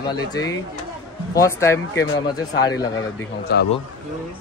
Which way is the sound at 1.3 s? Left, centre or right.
Centre.